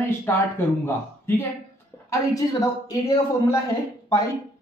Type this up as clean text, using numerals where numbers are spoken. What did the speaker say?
Start करूंगा, ठीक है। अब एक चीज बताओ, एरिया का फॉर्मूला है पाई।